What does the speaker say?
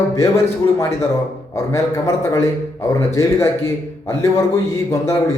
ಬೇವರಿಸಿಗಳು ಮಾಡಿದಾರೋ ಅವ್ರ ಮೇಲೆ ಕಮರ್ ತಗೊಳ್ಳಿ, ಅವ್ರನ್ನ ಜೈಲಿಗೆ ಹಾಕಿ. ಅಲ್ಲಿವರೆಗೂ ಈ ಗೊಂದಲಗಳು.